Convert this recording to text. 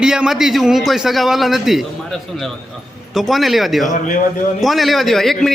મીડિયામાંથી છું હું, કોઈ સગાવાલા નથી. મારે શું લેવા દેવા? તો કોને લેવા દેવા? લેવા દેવા. કોને લેવા દેવા? એક મિનિટ.